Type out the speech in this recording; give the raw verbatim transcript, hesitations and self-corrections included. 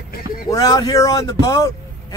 We're out here on the boat.